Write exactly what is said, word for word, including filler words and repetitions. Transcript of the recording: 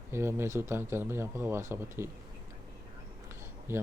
เอวเมสุตัง กัสมยัง ภควา สาวัตถิ ยัง